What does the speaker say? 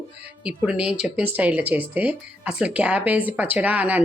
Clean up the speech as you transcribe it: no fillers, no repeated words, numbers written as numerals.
ఇప్పుడు నేను చెప్పిన స్టైల్లో చేస్తే అసలు క్యాబేజీ పచ్చడా అని.